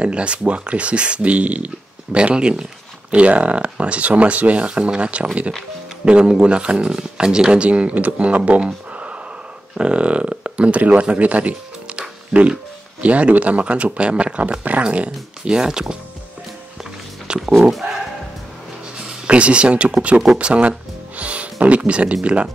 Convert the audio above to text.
Adalah sebuah krisis di Berlin ya, mahasiswa-mahasiswa yang akan mengacau gitu dengan menggunakan anjing-anjing untuk mengebom menteri luar negeri tadi. Ya diutamakan supaya mereka berperang ya. Ya cukup krisis yang cukup sangat pelik bisa dibilang.